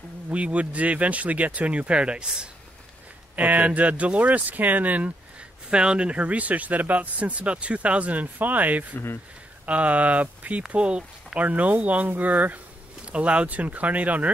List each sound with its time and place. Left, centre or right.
0.3 s speech: right
3.3 s speech: right